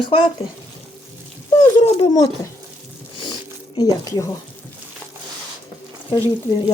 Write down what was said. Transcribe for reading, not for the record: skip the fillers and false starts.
Хватить. Ну, зробимо те. Як його? Скажіть ви,